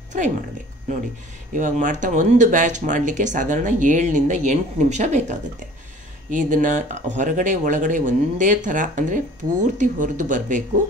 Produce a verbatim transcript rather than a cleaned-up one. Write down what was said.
Fry ಮಾಡಬೇಕು. ನೋಡಿ, ಇವಾಗ ಮಾಡ್ತಾ ಒಂದು ಬ್ಯಾಚ್ ಮಾಡಲಿಕ್ಕೆ ಸಾಧಾರಣ ಏಳರಿಂದ ಎಂಟು ನಿಮಿಷ ಬೇಕಾಗುತ್ತೆ. ಇದನ್ನು ಹೊರಗಡೆ ಒಳಗಡೆ ಒಂದೇ ಥರ, ಅಂದರೆ ಪೂರ್ತಿ ಹುರಿದು ಬರಬೇಕು.